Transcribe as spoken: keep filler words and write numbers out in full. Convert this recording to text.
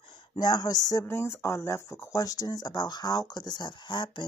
Now her siblings are left with questions about how could this have happened.